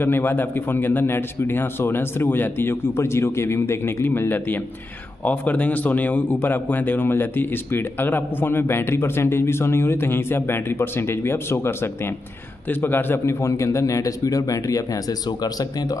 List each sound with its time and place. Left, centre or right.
0.0 s speech: left
13.2 s speech: left